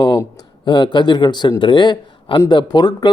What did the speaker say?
கதிர்கள் சென்று அந்த பொருட்கள்.